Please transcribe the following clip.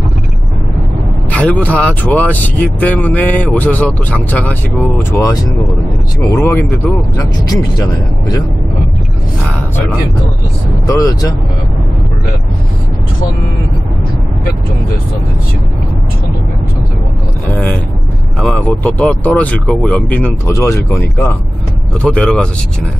달고 다 좋아하시기 때문에 오셔서 또 장착하시고 좋아하시는 거거든요. 지금 오르막인데도 그냥 쭉쭉 밀잖아요. 그죠? 아, 잘 RPM 나간다. 떨어졌어요. 떨어졌죠? 네, 원래 1600 정도 했었는데 지금 1500, 1400 왔다 갔다. 예. 아마 곧 또 떨어질 거고 연비는 더 좋아질 거니까 더 내려가서 직진해요.